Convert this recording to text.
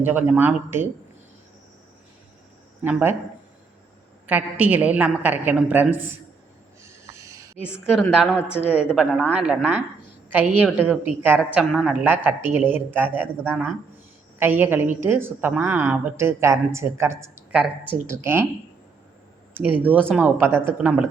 கொஞ்சம் கொஞ்சமாக விட்டு நம்ம கட்டிகளே இல்லாமல் கரைக்கணும் ஃப்ரெண்ட்ஸ். விஸ்கு இருந்தாலும் வச்சு இது பண்ணலாம், இல்லைன்னா கையை விட்டு இப்படி கரைச்சோம்னா நல்லா கட்டிகளே இருக்காது. அதுக்கு தான் நான் கையை கழுவிட்டு சுத்தமாக விட்டு கரைச்சிக்கிட்டு இருக்கேன். இது தோசை மாவு பதத்துக்கு நம்மளுக்கு.